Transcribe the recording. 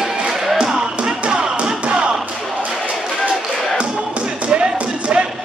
打打打！自钱自钱。